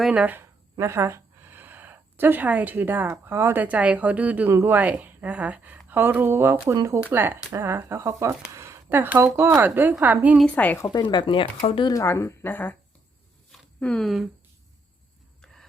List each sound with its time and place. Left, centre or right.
0.1 s speech: centre
0.3 s a woman's voice: right
8.5 s a sound: right
9.0 s a woman's voice: right
10.5 s speech: left
10.9 s speech: left
11.9 s speech: left
12.5 s speech: left
13.7 s speech: centre